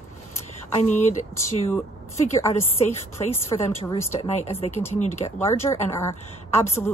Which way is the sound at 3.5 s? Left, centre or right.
Centre.